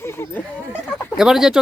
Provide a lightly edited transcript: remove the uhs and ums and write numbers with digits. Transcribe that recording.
এবারে যে।